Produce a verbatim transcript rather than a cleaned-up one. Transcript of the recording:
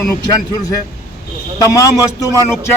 નુકસાન થયું છે, તમામ વસ્તુમાં નુકસાન.